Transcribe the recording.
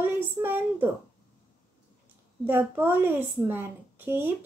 Policeman do? The policeman keeps.